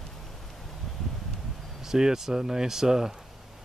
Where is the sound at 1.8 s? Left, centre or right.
Centre.